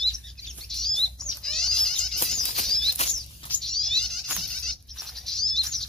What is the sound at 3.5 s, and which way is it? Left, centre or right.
Insect, centre.